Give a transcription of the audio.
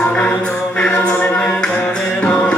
On and on and on and on and on.